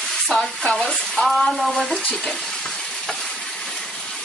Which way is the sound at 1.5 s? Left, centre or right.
Centre.